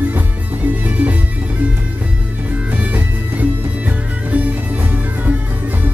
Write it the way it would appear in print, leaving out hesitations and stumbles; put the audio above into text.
(no speech)